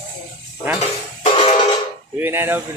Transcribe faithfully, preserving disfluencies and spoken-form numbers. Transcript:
ฮะ คือแน่เรา.